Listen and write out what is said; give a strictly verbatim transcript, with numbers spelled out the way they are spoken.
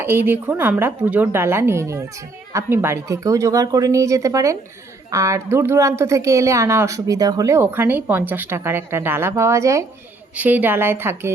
এই দেখুন, আমরা পুজোর ডালা নিয়ে নিয়েছি। আপনি বাড়ি থেকেও জোগাড় করে নিয়ে যেতে পারেন, আর দূর দূরান্ত থেকে এলে আনা অসুবিধা হলে ওখানেই পঞ্চাশ টাকার একটা ডালা পাওয়া যায়। সেই ডালায় থাকে।